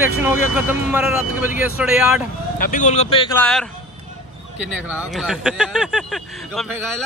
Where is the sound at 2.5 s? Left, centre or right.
Left.